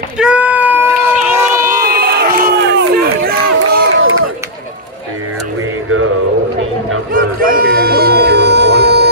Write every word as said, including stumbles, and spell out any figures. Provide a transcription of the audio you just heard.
Here we go, heat number two, your one.